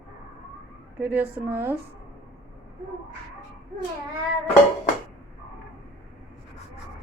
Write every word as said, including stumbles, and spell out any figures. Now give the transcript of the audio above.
Görüyorsunuz.